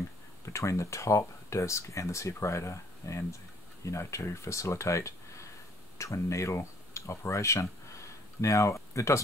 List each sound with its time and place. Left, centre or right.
0.5 s speech: left